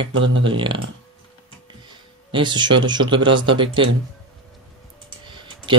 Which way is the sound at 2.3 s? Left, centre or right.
Centre.